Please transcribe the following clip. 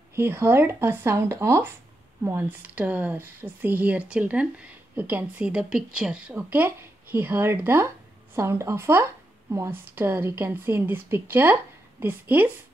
He heard a sound of monster. See here, children, you can see the picture. Okay, he heard the sound of a monster. You can see in this picture, this is